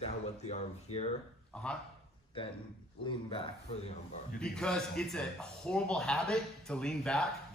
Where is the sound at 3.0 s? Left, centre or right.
Centre.